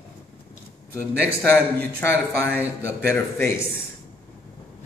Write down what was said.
So next time you try to find the better face.